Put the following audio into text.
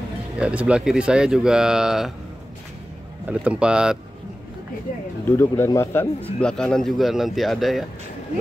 Ya, di sebelah kiri saya juga ada tempat duduk dan makan. Sebelah kanan juga nanti ada ya.